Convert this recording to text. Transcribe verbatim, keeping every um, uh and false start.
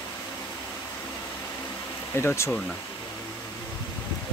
এটা হচ্ছে ওড়না।